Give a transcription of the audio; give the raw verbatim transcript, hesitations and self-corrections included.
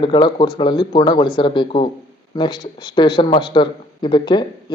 ಗಳ ಕೋರ್ಸ್ಗಳಲ್ಲಿ ಪೂರ್ಣಗೊಳಿಸಿರಬೇಕು. Next station master, ಇದಕ್ಕೆ.